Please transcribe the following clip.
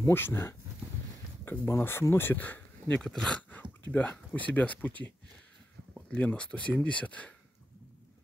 Мощная, как бы она сносит некоторых у себя с пути. Вот Лена 170.